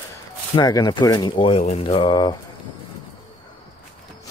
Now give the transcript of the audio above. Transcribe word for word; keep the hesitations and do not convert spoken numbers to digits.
Not gonna put any oil in the uh,